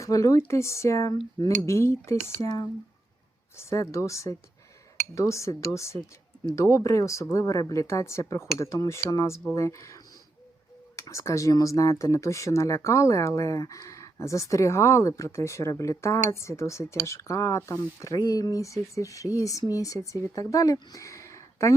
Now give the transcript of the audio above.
Хвилюйтеся, не бійтеся, все досить, досить, досить добре, особливо реабілітація проходить, тому що у нас були, скажімо, знаєте, не то, що налякали, але застерігали про те, що реабілітація досить тяжка, там 3 місяці, 6 місяців і так далі. Та